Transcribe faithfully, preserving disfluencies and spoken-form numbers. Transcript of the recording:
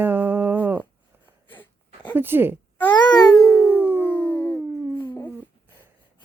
그치? 음.